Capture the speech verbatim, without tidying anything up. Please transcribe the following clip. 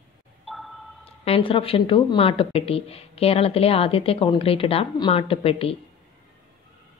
Answer option two Mattupetty. കേരളത്തിലെ ആദ്യത്തെ concrete dam Mattupetty.